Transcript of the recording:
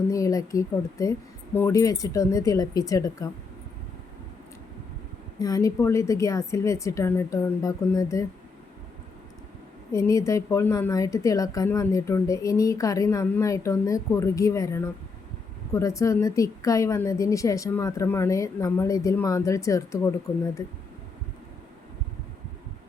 ഒന്ന് ഇളക്കി കൊടുത്ത് മൂടി വെച്ചിട്ടൊന്ന് തിളപ്പിച്ചെടുക്കാം. ഞാനിപ്പോൾ ഇത് ഗ്യാസിൽ വെച്ചിട്ടാണ് കേട്ടോ ഉണ്ടാക്കുന്നത്. ഇനി ഇതിപ്പോൾ നന്നായിട്ട് തിളക്കാൻ വന്നിട്ടുണ്ട്. ഇനി ഈ കറി നന്നായിട്ടൊന്ന് കുറുകി വരണം. കുറച്ചൊന്ന് തിക്കായി വന്നതിന് ശേഷം മാത്രമാണ് നമ്മൾ ഇതിൽ മാന്തൾ ചേർത്ത് കൊടുക്കുന്നത്.